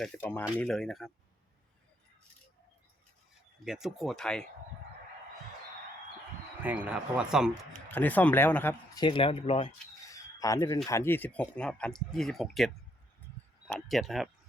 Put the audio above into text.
ก็จะประมาณนี้เลยนะครับ ทะเบียนสุโขทัย แห้งนะครับ เพราะว่าซ่อมคันนี้ซ่อมแล้วนะครับ เช็คแล้วเรียบร้อย ผานนี่เป็นผาน26นะครับผาน26 7ผาน7นะครับ